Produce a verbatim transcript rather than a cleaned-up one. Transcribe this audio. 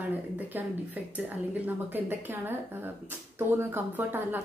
എന്തൊക്കെയാണ് ഡിഫക്റ്റ്, അല്ലെങ്കിൽ നമുക്ക് എന്തൊക്കെയാണ് തോന്നുന്നത് കംഫർട്ട് അല്ലാത്ത.